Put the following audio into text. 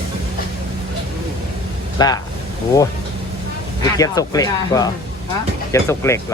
ละ โอ้ เขียนสุกเหล็กก็ ฮะ เขียนสุกเหล็กเหรอ